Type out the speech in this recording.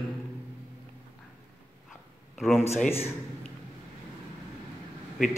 Room size with.